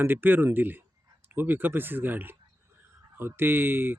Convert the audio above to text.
कांदे पेरून दिले, उभी कपाशीच गाडली. अहो ते.